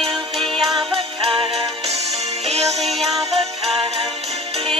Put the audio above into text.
Peel the avocado, peel the avocado.